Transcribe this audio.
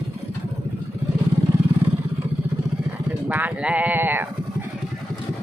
ถึงบ้านแล้ว